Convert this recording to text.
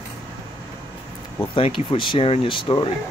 Well, thank you for sharing your story.